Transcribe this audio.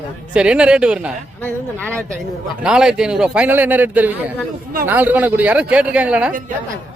சரி, என்ன ரேட்டு வருண்ணா? இது வந்து 4500 ரூபா. 4500 ரூபா. ஃபைனலாக என்ன ரேட் தருவீங்க? 4 ரூபா கொடு. யாராவது கேட்டிருக்காங்களாண்ணா?